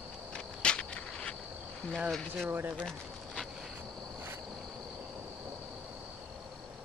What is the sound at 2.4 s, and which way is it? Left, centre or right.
Speech, right.